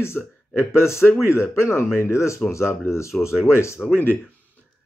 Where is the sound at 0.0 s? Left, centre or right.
Left.